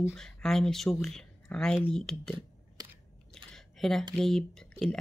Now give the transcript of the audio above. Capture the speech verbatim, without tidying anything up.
عامل شغل عالي جدا. هنا جايب.